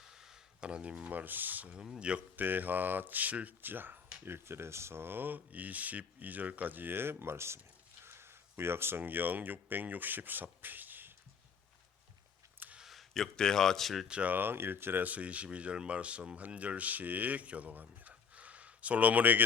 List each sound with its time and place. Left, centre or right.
0.0 s a sound: centre
1.1 s speech: right
1.7 s speech: centre
2.3 s speech: right
4.3 s speech: right
12.8 s a man's voice: centre
14.1 s speech: right
14.3 s speech: right
15.0 s speech: right